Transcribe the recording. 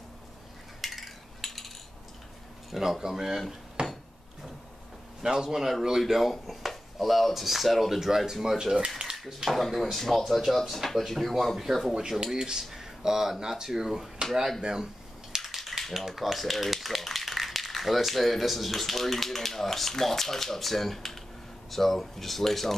Then I'll come in. Now's when I really don't allow it to settle to dry too much, just because I'm doing small touch-ups, but you do want to be careful with your leaves, not to drag them, across the area. So let's say this is just where you're getting small touch-ups in. So you just lay some.